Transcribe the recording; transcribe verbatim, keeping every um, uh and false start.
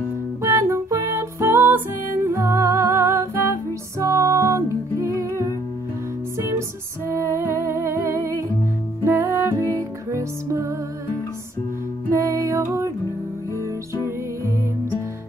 When the world falls in love, every song you hear seems to say, Merry Christmas, may your New Year's dreams.